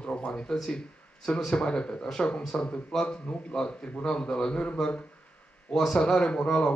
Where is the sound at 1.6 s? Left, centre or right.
Left.